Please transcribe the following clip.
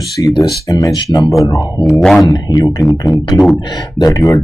See this image number 1, you can conclude that you are